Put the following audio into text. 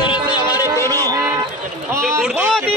और बहुत ही।